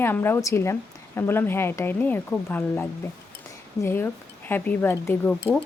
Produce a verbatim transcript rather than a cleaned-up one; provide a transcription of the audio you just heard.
আমরাও ছিলাম। আমি বললাম হ্যাঁ, এটাই নিয়ে খুব ভালো লাগবে। যাই হোক, হ্যাপি বার্থডে গপু।